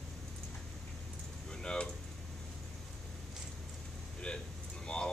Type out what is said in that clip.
You would know it from the model.